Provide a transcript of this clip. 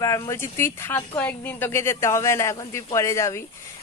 আমি বলছি তুই থাক কয়েকদিন, তোকে যেতে হবে না এখন, তুই পরে যাবি।